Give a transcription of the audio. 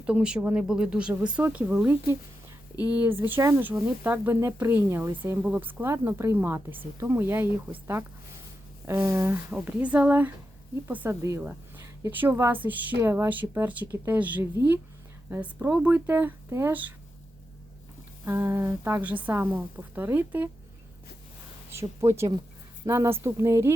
Тому що вони були дуже високі, великі, і, звичайно ж, вони б так би не прийнялися, їм було б складно прийматися. І тому я їх ось так обрізала і посадила. Якщо у вас ще ваші перчики теж живі, спробуйте теж так же само повторити, щоб потім на наступний рік.